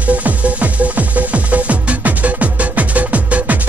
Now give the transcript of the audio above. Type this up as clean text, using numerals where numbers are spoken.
(no speech)